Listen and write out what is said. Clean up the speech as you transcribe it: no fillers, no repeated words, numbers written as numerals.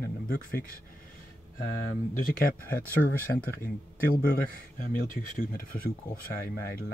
Een bugfix. Dus ik heb het service center in Tilburg een mailtje gestuurd met het verzoek of zij mij